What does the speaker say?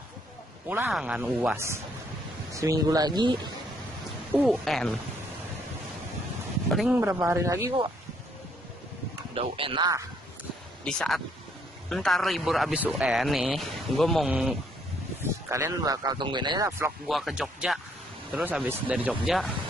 Ulangan UAS. Seminggu lagi UN. Paling berapa hari lagi kok udah UN. Nah, di saat ntar libur abis UN nih, gue mau kalian bakal tungguin aja lah vlog gue ke Jogja. Terus habis dari Jogja.